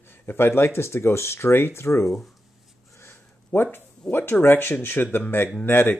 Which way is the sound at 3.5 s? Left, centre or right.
Left.